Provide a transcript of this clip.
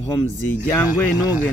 Homes. Jangu eno.